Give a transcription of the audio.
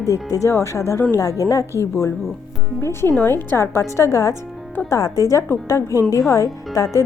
দেখতে যা অসাধারণ লাগে না, কি বলবো। বেশি নয়, 4-5টা গাছ, তো তাতে যা টুকটাক ভেন্ডি হয় তাতে।